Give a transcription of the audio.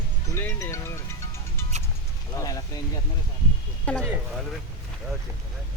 ఎలా ఏం చేస్తున్నారు సార్?